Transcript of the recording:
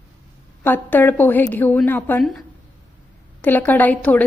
पातळ पोहे घेऊन आपण त्याला कढाईत थोडे.